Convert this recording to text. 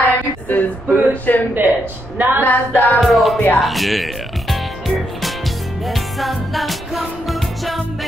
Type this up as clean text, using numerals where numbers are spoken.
This is Booch and Bitch. Na zdorovye. Yeah. Cheers.